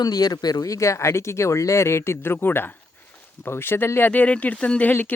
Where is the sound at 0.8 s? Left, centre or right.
Left.